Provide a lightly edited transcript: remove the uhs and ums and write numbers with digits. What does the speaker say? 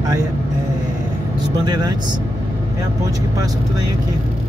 Dos Bandeirantes é a ponte que passa o trem aqui.